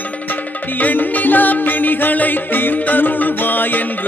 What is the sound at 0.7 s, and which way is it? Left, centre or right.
Music, left.